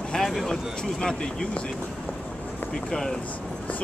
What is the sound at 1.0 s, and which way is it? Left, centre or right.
Speech, centre.